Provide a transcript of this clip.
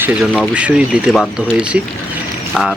সেজন্য অবশ্যই দিতে বাধ্য হয়েছি। আর